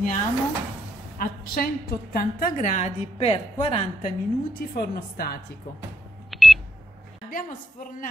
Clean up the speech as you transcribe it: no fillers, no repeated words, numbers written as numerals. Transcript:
A 180 gradi per 40 minuti, forno statico. Abbiamo sfornato.